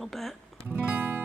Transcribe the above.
Bit.